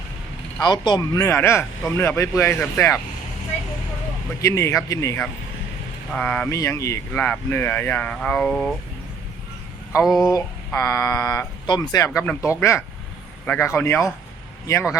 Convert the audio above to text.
เอาต้มเนื้อเด้อต้มเนื้อไปเปื่อยแซ่บๆมากินนี่ครับกินนี่ครับ มีหยังอีกลาบเนื้ออย่างเอา ต้มแซ่บกับน้ำตกเด้อ แล้วก็ข้าวเหนียวเอียงก็ครับ